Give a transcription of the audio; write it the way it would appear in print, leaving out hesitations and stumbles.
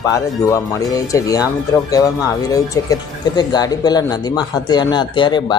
પાર જોવા મળી રહી છે. જી હા મિત્રો, કહેવામાં આવી રહ્યું છે કે તે ગાડી પહેલાં નદીમાં હતી અને અત્યારે.